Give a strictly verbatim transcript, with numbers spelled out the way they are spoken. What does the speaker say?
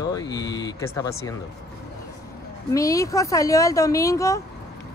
¿Y qué estaba haciendo? Mi hijo salió el domingo.